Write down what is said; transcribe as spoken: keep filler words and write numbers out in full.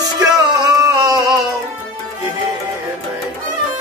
کیٛاہ کِہیٖنۍ۔